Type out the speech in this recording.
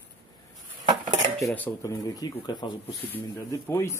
Vou tirar essa outra língua aqui, que eu quero fazer o procedimento dela depois.